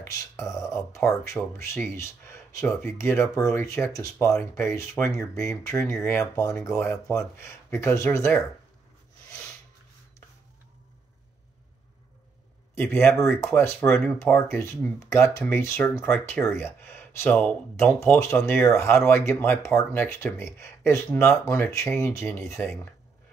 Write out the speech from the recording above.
Of parks overseas. So if you get up early, check the spotting page, swing your beam, turn your amp on, and go have fun because they're there. If you have a request for a new park, it's got to meet certain criteria. So don't post on there, how do I get my park next to me? It's not going to change anything.